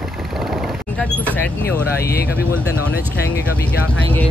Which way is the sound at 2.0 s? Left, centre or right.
Left.